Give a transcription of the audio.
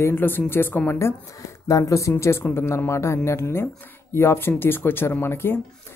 దేంట్లో సింక్ చేసుకోమంటే దాంట్లో సింక్ చేసుకుంటుంది అనమాట అన్నిటిని. ఈ ఆప్షన్ తీసుకొచ్చారు మనకి.